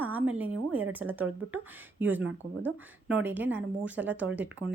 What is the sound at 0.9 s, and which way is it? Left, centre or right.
Speech, centre.